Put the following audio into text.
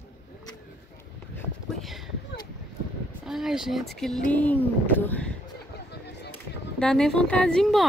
Ui. Ai, gente, que lindo. Dá nem vontade de ir embora.